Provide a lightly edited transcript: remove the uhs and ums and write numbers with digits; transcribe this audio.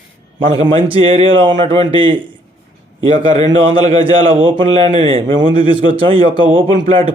మనకు మంచి ఏరియాలో ఉన్నటువంటి ఈ యొక్క 200 గజాల ఓపెన్ ల్యాండ్ని మేము ముందుకు తీసుకొచ్చాం. ఈ యొక్క ఓపెన్ ప్లాట్.